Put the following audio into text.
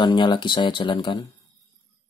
Lagi saya jalankan.